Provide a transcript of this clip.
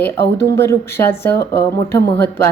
औदुंबर वृक्षाचं मोठं महत्त्व.